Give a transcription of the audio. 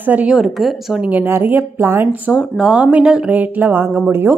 நர்சரியும் இருக்குது. ஸோ நீங்கள் நிறைய பிளான்ட்ஸும் நாமினல் ரேட்டில் வாங்க முடியும்.